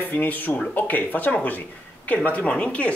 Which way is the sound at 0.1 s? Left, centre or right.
Left.